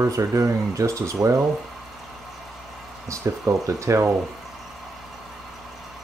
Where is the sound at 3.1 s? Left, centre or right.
Right.